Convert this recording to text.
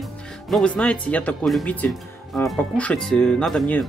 Но вы знаете, я такой любитель покушать, надо мне